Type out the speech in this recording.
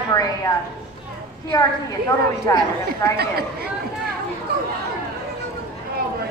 For a TRT, a total retire. We're going to try again.